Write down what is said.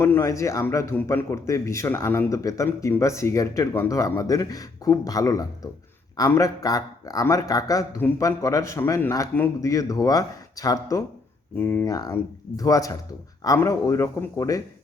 নয় যে আমরা ধূমপান করতে ভীষণ আনন্দ পেতাম কিংবা সিগারেটের গন্ধ আমাদের খুব ভালো লাগতো। আমার কাকা ধূমপান করার সময় নাক মুখ দিয়ে ধোঁয়া ছাড়তো। আমরা ওই রকম করে।